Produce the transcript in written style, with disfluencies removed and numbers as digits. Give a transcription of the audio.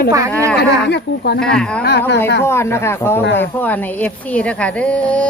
ฝาก เดี๋ยวหาแม่ครูก่อนนะคะ ค่ะขออวยพรนะคะขออวยพรใน FC นะคะเด้